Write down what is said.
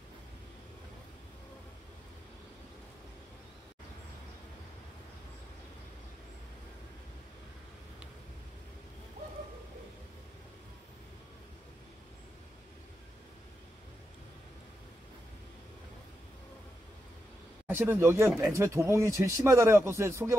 사실은 여기에 맨 처음에 도봉이 제일 심하다 그래갖고 소개.